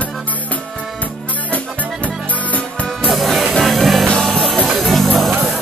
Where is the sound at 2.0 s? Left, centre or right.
Left.